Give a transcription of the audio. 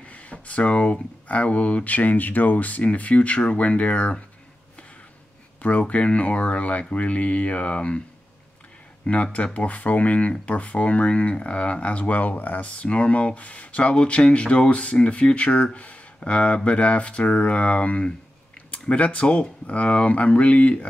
So I will change those in the future when they're broken or like really not performing as well as normal. So I will change those in the future, but that's all. I'm really